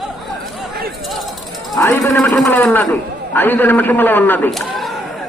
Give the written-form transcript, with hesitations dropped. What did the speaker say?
5 నిమిషముల ఉన్నది. 5 నిమిషముల ఉన్నది.